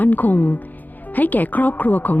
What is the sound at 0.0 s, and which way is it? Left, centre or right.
A woman's voice, left.